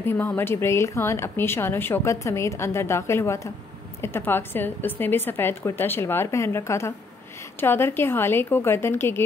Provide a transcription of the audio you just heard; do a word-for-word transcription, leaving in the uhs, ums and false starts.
मोहम्मद जिब्राइल ख़ान अपनी शान शौकत समेत अंदर दाखिल हुआ था। इत्तफाक से उसने भी सफ़ेद कुर्ता शलवार पहन रखा था। चादर के हाले को गर्दन के।